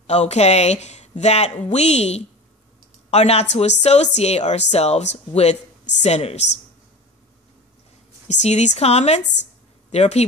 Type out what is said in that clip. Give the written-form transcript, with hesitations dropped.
Okay, that we are not to associate ourselves with sinners. You see these comments? There are people.